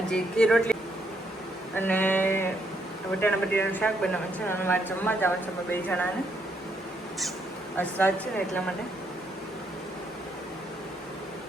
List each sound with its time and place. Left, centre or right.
0.1 s a woman's voice: centre
7.8 s a woman's voice: centre